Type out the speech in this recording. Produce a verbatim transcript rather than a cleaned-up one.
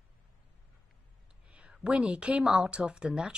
When he came out of the